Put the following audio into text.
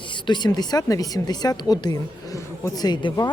170 на 81. Оцей диван.